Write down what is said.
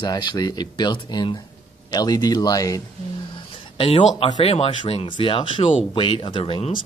Actually a built-in LED light. And you know, our Fairymosh rings, the actual weight of the rings